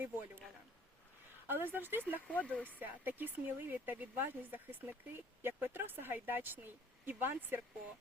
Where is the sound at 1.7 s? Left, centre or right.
Right.